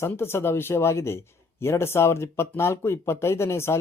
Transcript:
ಸಂತಸದ ವಿಷಯವಾಗಿದೆ. 2024-25ನೇ ಸಾಲಿನ.